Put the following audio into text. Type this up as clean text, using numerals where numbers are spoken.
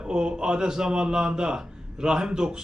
O adet zamanlarında rahim dokusu.